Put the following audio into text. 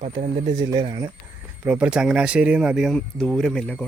പത്തനംതിട്ട ജില്ലയിലാണ്. പ്രോപ്പർ ചങ്ങനാശ്ശേരിയിൽ നിന്ന് അധികം ദൂരമില്ല.